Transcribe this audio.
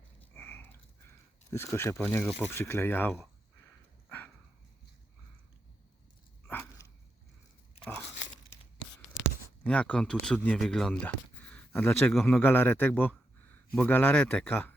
Wszystko się po niego poprzyklejało. O. Jak on tu cudnie wygląda. A dlaczego? No galaretek, bo galaretek, a.